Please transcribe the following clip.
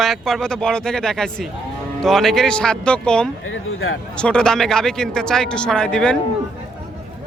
এক পর্ব তো বড় থেকে দেখাইছি, তো অনেকেরই সাধ্য কম, ছোট দামে গাবি কিনতে চাই, একটু সরাই দিবেন।